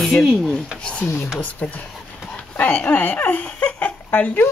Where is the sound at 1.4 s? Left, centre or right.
Left.